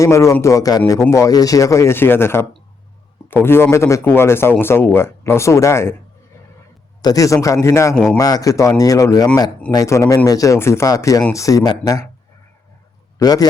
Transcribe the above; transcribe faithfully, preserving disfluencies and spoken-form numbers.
มารวมตัวกันเนี่ยผมบอกเอเชียก็เอเชียเถอะครับ ผมคิดว่าไม่ต้องไปกลัวเลยซาอุซาอุอะเราสู้ได้ แต่ที่สำคัญที่น่าห่วงมากคือตอนนี้เราเหลือแมตช์ในทัวร์นาเมนต์เมเจอร์ฟีฟ่าเพียง สี่ แมตช์นะ เหลือเพียง